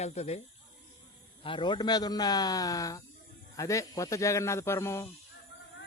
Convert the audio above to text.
వెళ్తుంది. ఆ రోడ్డు మీద ఉన్న అదే కొత్త జగన్నాథపురము.